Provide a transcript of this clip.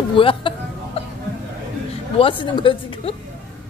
뭐야? 뭐 하시는 거예요, 지금?